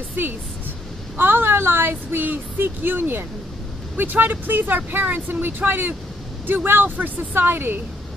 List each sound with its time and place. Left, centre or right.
1.1 s speech: right